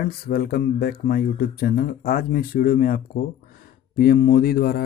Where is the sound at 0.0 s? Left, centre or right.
Left.